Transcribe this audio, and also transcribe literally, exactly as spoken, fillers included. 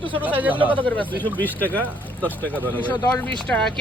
ছোট সাইজ এগুলো কত করে বেচছেন? দুশো বিশ টাকা, দশ টাকা ধরা। দুশো দশ বিশ টাকা।